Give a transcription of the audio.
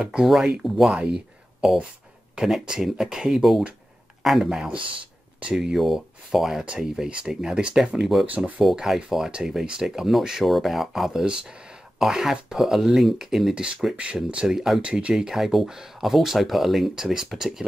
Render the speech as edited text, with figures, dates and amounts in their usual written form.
A great way of connecting a keyboard and a mouse to your FireTV stick. Now this definitely works on a 4K FireTV stick. I'm not sure about others. I have put a link in the description to the OTG cable. I've also put a link to this particular